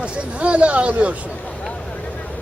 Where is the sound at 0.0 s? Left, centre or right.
Right.